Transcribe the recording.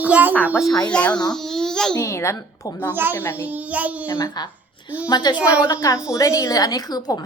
ครึ่งฝาก็ใช้แล้วเนาะ นี่แล้วผมน้องก็เป็นแบบนี้เห็นไหมคะ มันจะช่วยลดอาการฟูได้ดีเลย อันนี้คือผม